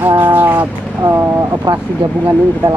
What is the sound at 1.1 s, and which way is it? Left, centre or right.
Speech, right.